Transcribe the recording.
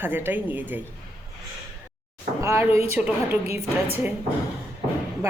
খাজাটাই নিয়ে যাই। আর ওই ছোটোখাটো গিফট আছে।